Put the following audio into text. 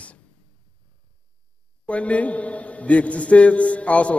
Consequently, the Ekiti State House of